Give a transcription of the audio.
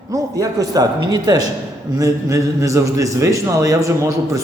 Ну, якось так. Мені теж не завжди звично, але я вже можу.